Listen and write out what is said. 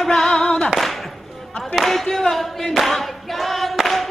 Around. I picked you up and I got.